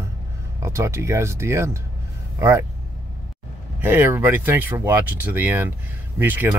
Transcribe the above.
I'll talk to you guys at the end. All right. Hey, everybody. Thanks for watching to the end. Mishka and